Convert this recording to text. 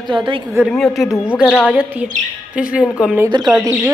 ज़्यादा ही गर्मी होती है, धूप वगैरह आ जाती है, तो इसलिए इनको हमने इधर कर दी। ये।